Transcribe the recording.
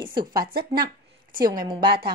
Xử phạt rất nặng. Chiều ngày 3 tháng.